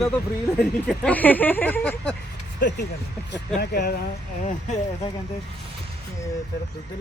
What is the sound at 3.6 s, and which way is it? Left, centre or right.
Speech, left.